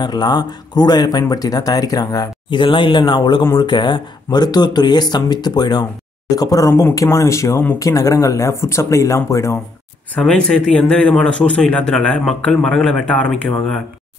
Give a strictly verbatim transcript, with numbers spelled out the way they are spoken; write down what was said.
Crude oil பயன்படுத்தி தான் தயாரிக்கிறாங்க. இதெல்லாம் இல்லைன்னா உலகம் முழுக்க மருத்துவத்துறையே ஸ்தம்பித்து போயிடும். அதுக்கப்புறம் ரொம்ப முக்கியமான விஷயம், முக்கிய நகரங்களில் ஃபுட் சப்ளை இல்லாமல் போயிடும். சமையல் செய்யறதுக்கு எந்த விதமான சோர்ஸும் இல்லாததுனால மக்கள் மரங்களை வெட்ட ஆரம்பிக்குவாங்க.